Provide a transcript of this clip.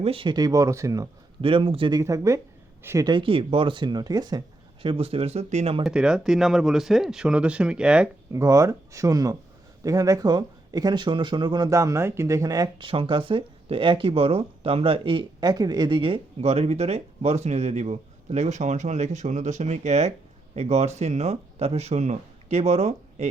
সেটাই বড় চিহ্ন, দুইটা মুখ যেদিকে থাকবে সেটাই কি বড় চিহ্ন, ঠিক আছে? সে বুঝতে পেরেছো। 3 নম্বর, 3 নম্বর বলেছে 0.1 ঘর 0। তো এখানে দেখো, এখানে শূন্য শূন্য কোনো দাম নাই, কিন্তু এখানে এক সংখ্যা আছে, তো একই বড়। তো আমরা এই একের এদিকে ঘরের ভিতরে বড় চিহ্ন দিয়ে দিব। তো লিখবো সমান সমান লিখে 0.1 এই গড় চিহ্ন, তারপর 0, কে বড়? এই।